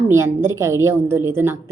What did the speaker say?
మీ అందరికీ ఐడియా ఉందో లేదో నాకు.